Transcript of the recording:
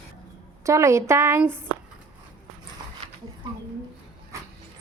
ચલો હેતાંશ.